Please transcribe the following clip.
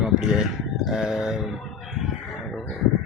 அப்படியே.